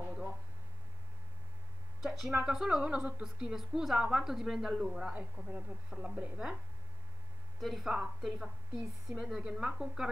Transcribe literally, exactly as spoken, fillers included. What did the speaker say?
Cioè, ci manca solo che uno sottoscrive: scusa, quanto ti prende all'ora? Ecco, per, per farla breve. Te rifatte, rifattissime, che manco un capello.